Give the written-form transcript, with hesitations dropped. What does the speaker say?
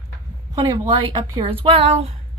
Plenty of light up here as well.